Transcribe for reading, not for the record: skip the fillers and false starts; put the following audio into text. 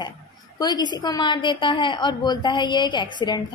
कोई किसी को मार देता है और बोलता है ये एक एक्सीडेंट था।